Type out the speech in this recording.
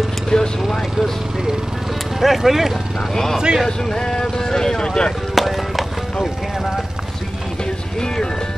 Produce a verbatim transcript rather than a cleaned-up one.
Just like a stick. Hey, right here. Now he See it? doesn't have any arms or legs. You cannot see his ears.